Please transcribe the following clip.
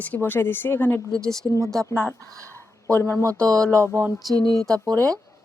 ডেচকি বসাই দিছি। এখানে দুটো ডেচকির মধ্যে আপনার পরিমাণ মতো লবণ, চিনি, তারপরে।